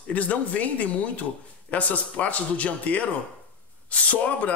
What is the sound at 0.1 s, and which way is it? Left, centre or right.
Speech, left.